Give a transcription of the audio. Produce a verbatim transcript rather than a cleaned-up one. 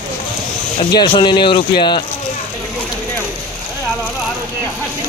અગિયારસો ને નેવું રૂપિયા.